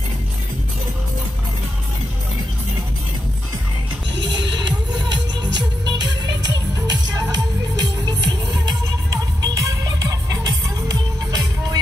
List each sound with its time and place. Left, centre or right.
4.2 s music: right